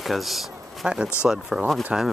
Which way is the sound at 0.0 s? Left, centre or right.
Centre.